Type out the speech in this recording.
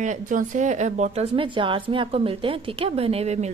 जो से बॉटल्स में, जार्स में आपको मिलते हैं, ठीक है, बने हुए मिलते।